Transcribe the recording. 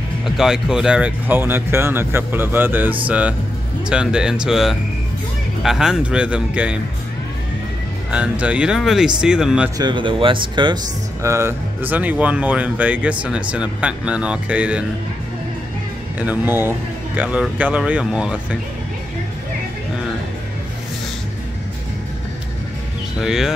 A guy called Eric Honecker and a couple of others turned it into a hand rhythm game. And you don't really see them much over the West Coast. There's only one more in Vegas, and it's in a Pac-Man arcade in a mall. Galleria Mall, I think. Yeah. So yeah.